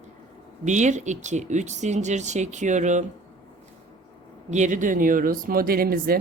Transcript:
1 2 3 zincir çekiyorum. Geri dönüyoruz. Modelimizin.